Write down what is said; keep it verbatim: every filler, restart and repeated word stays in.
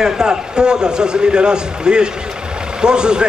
Cumprimentar todas as lideranças políticas, todos os